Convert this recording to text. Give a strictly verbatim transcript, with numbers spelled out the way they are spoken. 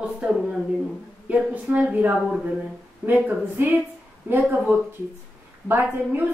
Պոստերում են լինում։ Երկուսն էլ վիրավորվել են, մեկը վզից, մեկը ոտքից։ Բայց այն մյուս